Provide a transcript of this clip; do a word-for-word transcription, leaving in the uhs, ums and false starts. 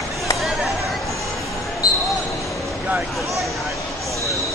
Guy I coached junior high football with.